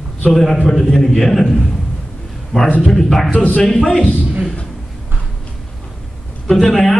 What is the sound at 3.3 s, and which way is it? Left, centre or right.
Speech, left.